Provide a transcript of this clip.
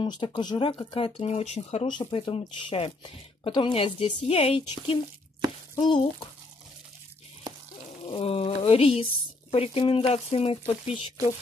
Потому что кожура какая-то не очень хорошая, поэтому очищаем. Потом у меня здесь яички, лук, рис по рекомендации моих подписчиков.